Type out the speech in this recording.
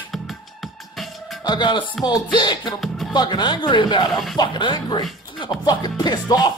I got a small dick and I'm fucking angry about it. I'm fucking angry. I'm fucking pissed off.